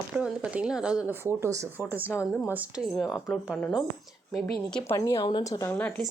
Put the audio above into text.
அப்புறம் வந்து பார்த்திங்கன்னா, அதாவது அந்த ஃபோட்டோஸ்லாம் வந்து மஸ்ட்டு அப்லோட் பண்ணணும். மேபி இன்றைக்கி பண்ணி ஆகணும்னு சொன்னாங்கன்னா அட்லீஸ்ட்.